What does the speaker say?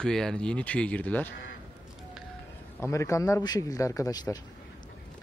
Yani yeni tüye girdiler. Amerikanlar bu şekilde arkadaşlar.